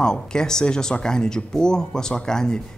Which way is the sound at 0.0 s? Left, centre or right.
Centre.